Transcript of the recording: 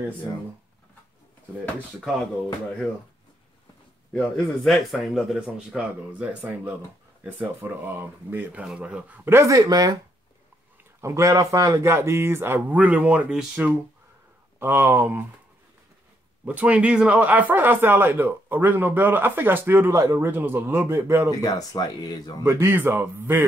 Similar to that. This Chicago is right here. Yeah, it's the exact same leather that's on Chicago. Exact same leather, except for the mid panels right here. But that's it, man. I'm glad I finally got these. I really wanted this shoe. Between these and at first I said I like the original better. I think I still do like the originals a little bit better. They got a slight edge on it. But these are very,